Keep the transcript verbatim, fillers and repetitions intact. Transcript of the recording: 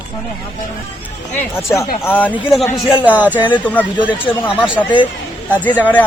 আচ্ছা, নিখিলেশ অফিসিয়াল চ্যানেলে তোমরা ভিডিও দেখছো এবং আমার সাথে আহ, যে জায়গাটায়।